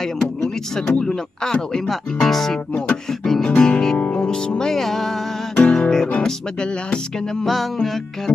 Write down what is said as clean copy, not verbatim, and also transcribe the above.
Mo. Ngunit sa dulo ng araw ay maiisip mo, pinipilit mong sumaya, pero mas madalas ka namang.